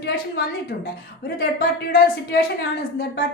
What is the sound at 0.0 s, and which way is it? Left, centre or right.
A woman's voice, left.